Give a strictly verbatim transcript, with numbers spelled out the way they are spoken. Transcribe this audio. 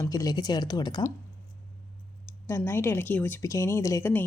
നമുക്കിതിലേക്ക് ചേർത്ത് കൊടുക്കാം. നന്നായിട്ട് ഇളക്കി യോജിപ്പിക്കുക. ഇനി ഇതിലേക്ക് നെയ്യ്.